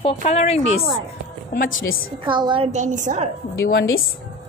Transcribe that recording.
For coloring this. Color. How much this? Color dinosaur. Do you want this?